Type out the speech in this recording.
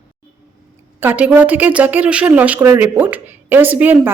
কাটিগড়া থেকে Zakir Hossain লস্করের report, SBN।